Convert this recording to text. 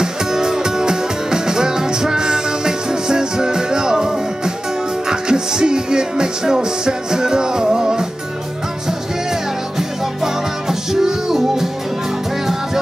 Well, I'm trying to make some sense of it all. I can see it makes no sense at all. I'm so scared in case I fall out my shoe. When I